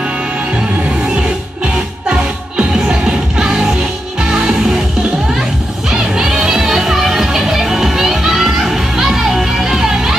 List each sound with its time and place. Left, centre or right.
2.0 s music: centre
5.9 s music: centre